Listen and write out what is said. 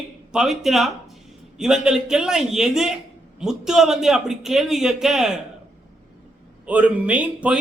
பவித்ரா இவங்களுக்கெல்லாம் எது முத்துவை வந்து அப்படி கேள்வி கேட்க ஒரு மெயின்.